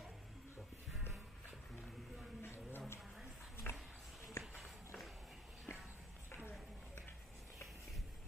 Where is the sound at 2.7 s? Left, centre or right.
Left.